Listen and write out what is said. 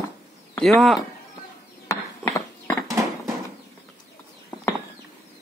Yo.